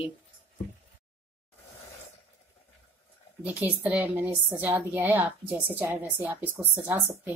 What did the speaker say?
देखिए इस तरह मैंने सजा दिया है, आप जैसे चाहे वैसे आप इसको सजा सकते हैं।